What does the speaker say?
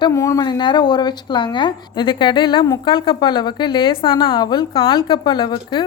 3 மணி நேரம் ஊற வச்சுக்கலாங்க. இதுக்கிடையில் 3/4 கப் அளவுக்கு லேசான அவல், 1/4 கப் அளவுக்கு